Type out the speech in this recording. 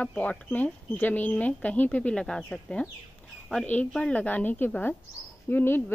Pot में, ज़मीन में, कहीं पे भी लगा सकते हैं। और एक बार लगाने के बाद you need.